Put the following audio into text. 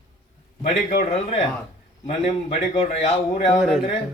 ಬಡಿಗೌಡ್ರಲ್ರಿ? ನಿಮ್ಮ ಬಡಿಗೌಡ್ರ ಯಾವ ಊರು ಯಾವ್ದಂದ್ರಿ?